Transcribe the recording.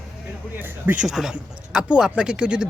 বিশ্বস্ত বাহন। আপু, আপনাকে কেউ যদি